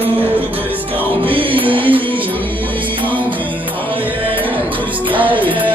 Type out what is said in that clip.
What it's gonna be. What it's gonna be. Oh yeah. What it's gonna be.